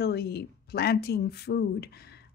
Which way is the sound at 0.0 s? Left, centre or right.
Left.